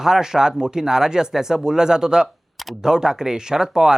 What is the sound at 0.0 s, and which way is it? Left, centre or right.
Speech, centre.